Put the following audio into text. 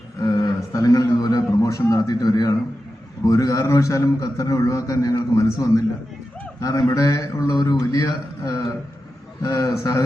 സ്ഥലങ്ങളിൽ ഇതുപോലെ പ്രൊമോഷൻ നടത്തിയിട്ട് വരികയാണ്. അപ്പോൾ ഒരു കാരണവശാലും ഖത്തറിനെ ഒഴിവാക്കാൻ ഞങ്ങൾക്ക് മനസ്സ് വന്നില്ല. കാരണം ഇവിടെ ഉള്ള ഒരു വലിയ.